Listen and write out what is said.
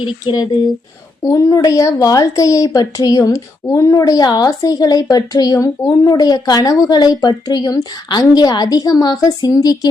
இருக்கிறது. உன்னுடைய வாழ்க்கையை பற்றியும் உன்னுடைய ஆசைகளை பற்றியும் உன்னுடைய கனவுகளை பற்றியும் அங்கே அதிகமாக சிந்திக்கின்ற.